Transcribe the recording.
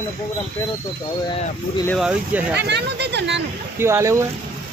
Programme કર્યો હતો, તો હવે અહીંયા પૂરી લેવા આવી ગયા છે આપણે. નાનું દઈ દો, નાનું. કયું આ લેવું હે?